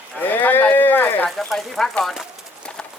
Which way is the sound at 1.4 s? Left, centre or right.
Centre.